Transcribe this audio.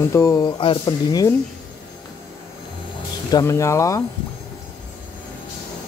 Untuk air pendingin sudah menyala.